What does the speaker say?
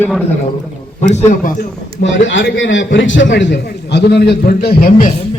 ಮಾಡಿದ್ದಾರೆ ಅವರು. ಆರೋಗ್ಯನ ಪರೀಕ್ಷೆ ಮಾಡಿದ್ದಾರೆ. ಅದು ನನಗೆ ದೊಡ್ಡ ಹೆಮ್ಮೆ.